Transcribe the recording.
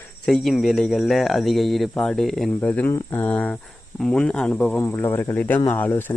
செய்யும் வேலைகளில் அதிக ஈடுபாடு என்பதும் முன் அனுபவம் உள்ளவர்களிடம் ஆலோசனை.